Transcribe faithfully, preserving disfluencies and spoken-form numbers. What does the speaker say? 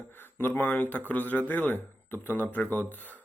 Нормально так розрядили, тобто, наприклад,